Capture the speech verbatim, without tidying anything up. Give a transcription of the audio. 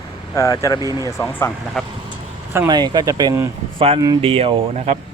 เอ่อจระบีมีอยู่สองฝั่งนะครับ ข้างในก็จะเป็นฟันเดียวนะครับ